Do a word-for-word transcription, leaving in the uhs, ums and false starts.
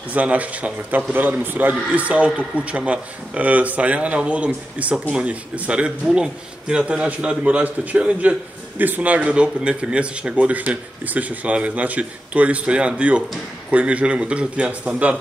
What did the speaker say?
Za naše članove. Tako da radimo suradnju i sa autokućama, e, sa Jana vodom i sa puno njih, sa Red Bullom i na taj način radimo različite challenge gdje su nagrade opet neke mjesečne, godišnje i slične članarine. Znači, to je isto jedan dio koji mi želimo držati, jedan standard.